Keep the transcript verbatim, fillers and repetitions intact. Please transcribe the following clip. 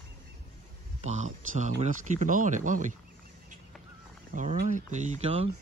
But uh, we'll have to keep an eye on it, won't we? All right, there you go.